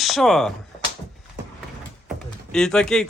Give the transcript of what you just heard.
Що? І такий.